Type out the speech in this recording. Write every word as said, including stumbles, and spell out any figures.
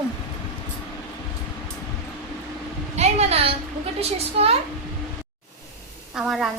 এই মানা, মুখটা শেষ কর। আমার রান্না।